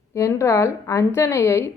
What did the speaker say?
என்றாள் அஞ்சனையை.